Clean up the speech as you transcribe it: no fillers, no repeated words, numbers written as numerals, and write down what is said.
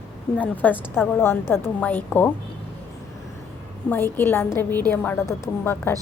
ನಾನು ಫಸ್ಟ್ ತಗೊಳ್ಳೋ ಅಂಥದ್ದು ಮೈಕು. ಮೈಕ್ ಇಲ್ಲ ಅಂದರೆ ವೀಡಿಯೋ ಮಾಡೋದು ತುಂಬ ಕಷ್ಟ.